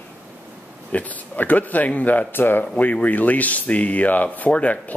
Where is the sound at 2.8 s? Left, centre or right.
Left.